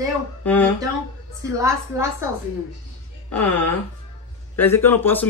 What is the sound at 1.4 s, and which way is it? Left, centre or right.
Speech, centre.